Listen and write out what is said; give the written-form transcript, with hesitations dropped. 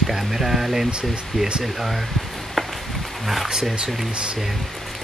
Camera, lenses, DSLR, mga accessories, yan.